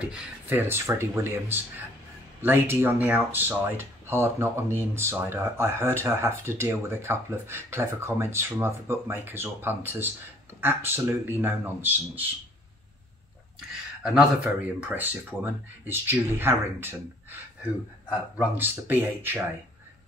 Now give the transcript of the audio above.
Fearless Freddie Williams. Lady on the outside, hard not on the inside. I heard her have to deal with a couple of clever comments from other bookmakers or punters. Absolutely no nonsense. Another very impressive woman is Julie Harrington, who runs the BHA.